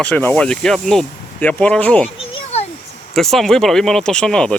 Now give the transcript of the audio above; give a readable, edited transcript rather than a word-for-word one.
Машина, Вадик, ну, я поражен. Ти сам вибрав именно то, що треба.